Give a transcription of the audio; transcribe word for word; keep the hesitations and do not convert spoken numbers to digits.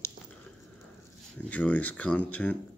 Enjoy his content.